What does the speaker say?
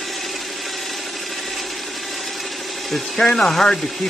It's kind of hard to keep